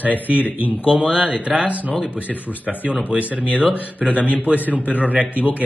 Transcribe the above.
A decir, incómoda detrás, ¿no? Que puede ser frustración o puede ser miedo, pero también puede ser un perro reactivo que